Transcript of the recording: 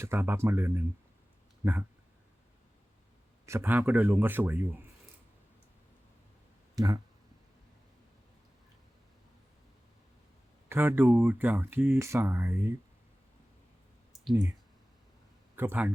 สตาร์บัคมาเรือนหนึ่ง นะฮะ สภาพก็โดยรวมก็สวยอยู่ นะฮะ ถ้าดูจากที่สาย นี่ ก็ผ่าน